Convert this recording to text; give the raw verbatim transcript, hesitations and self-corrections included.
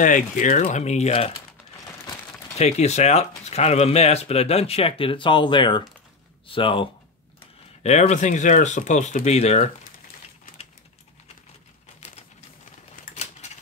Here. Let me uh, take this out. It's kind of a mess, but I done checked it. It's all there. So everything's there, is supposed to be there.